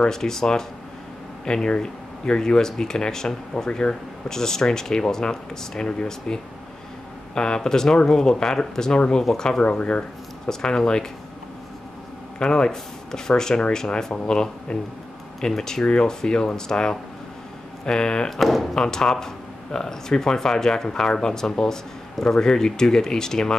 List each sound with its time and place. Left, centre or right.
0.1 s speech: centre
9.6 s speech: left
10.4 s speech: centre
12.4 s speech: left
18.3 s speech: centre
18.8 s speech: centre